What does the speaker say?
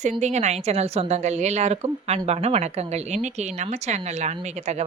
சிந்திங்க nine channel சொந்தங்கள் எல்லாருக்கும் அன்பான வணக்கங்கள். இன்றைக்கி நம்ம சேனலில் ஆன்மீக தகவல்.